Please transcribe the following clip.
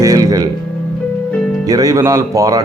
செயல்கள் இறைவனால்.